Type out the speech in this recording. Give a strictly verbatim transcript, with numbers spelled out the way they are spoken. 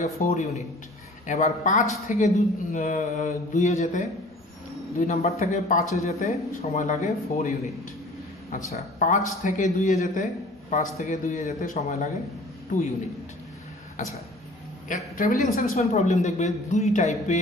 Four unit. এবার পাঁচ থেকে দুইয়ে যেতে, দুই নাম্বার থেকে পাঁচে যেতে সময় লাগে ফোর ইউনিট। আচ্ছা, পাঁচ থেকে দুইয়ে যেতে, পাঁচ থেকে দুইয়ে যেতে সময় লাগে টু ইউনিট। আচ্ছা, travelling salesman problem দেখবে দুই টাইপের।